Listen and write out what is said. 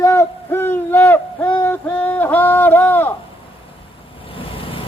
클럽 폐쇄하라!